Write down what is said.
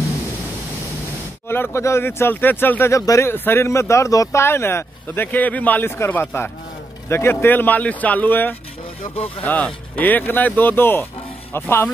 Roller को जब चलते चलते जब शरीर में दर्द होता है ना, तो देखिए ये भी मालिश करवाता है। देखिए तेल मालिश चालू है। हाँ, एक नहीं दो दो। और।